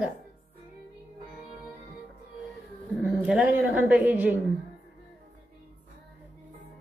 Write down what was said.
Kailangan nyo ng anti-aging.